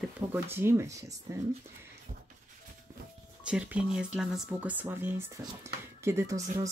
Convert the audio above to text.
Pogodzimy się z tym, cierpienie jest dla nas błogosławieństwem. Kiedy to zrozumiemy,